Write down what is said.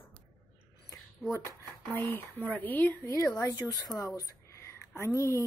Вот мои муравьи вида Lasius flavus. Они